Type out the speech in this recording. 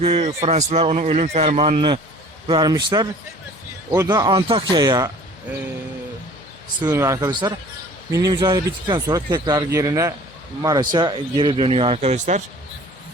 Fransızlar onun ölüm fermanını vermişler. O da Antakya'ya sığınıyor arkadaşlar. Milli mücadele bittikten sonra tekrar yerine Maraş'a geri dönüyor arkadaşlar.